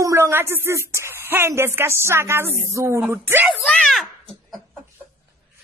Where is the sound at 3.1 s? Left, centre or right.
Right.